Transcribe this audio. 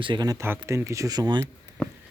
সেখানে থাকতেন কিছু সময়।